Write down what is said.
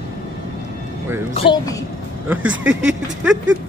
Wait, let me see. Colby. Let me see.